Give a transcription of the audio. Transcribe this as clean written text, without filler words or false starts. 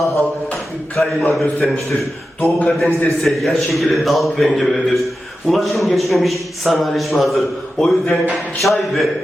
Halk kayma göstermiştir. Doğu Karadeniz'de ise yer şekli dağlık ve engebelidir. Ulaşım gelişmemiş, sanayileşme hazır. O yüzden çay ve